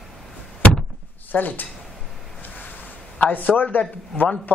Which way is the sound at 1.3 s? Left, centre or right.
Left.